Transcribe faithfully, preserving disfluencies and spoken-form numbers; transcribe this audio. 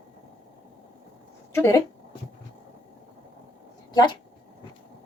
Чотири. П'ять.